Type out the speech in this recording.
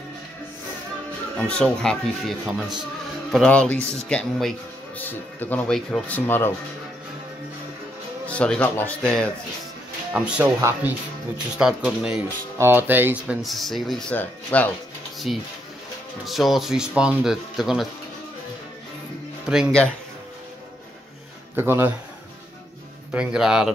I'm so happy for your comments. But oh, Lisa's getting wake. They're going to wake her up tomorrow. Sorry, got lost there. I'm so happy. We just had good news. Our day's been to see Lisa. Well, she sort of responded. They're going to bring her. They're going to bring her out of.